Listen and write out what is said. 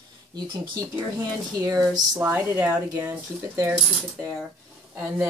You can keep your hand here, slide it out again, keep it there, keep it there, and then